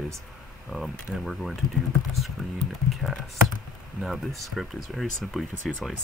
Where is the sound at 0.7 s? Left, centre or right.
Centre.